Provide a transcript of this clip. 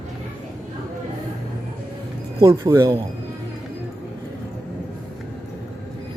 골프웨어.